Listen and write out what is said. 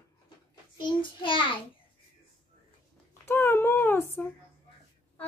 R$ 20. Tá, moça.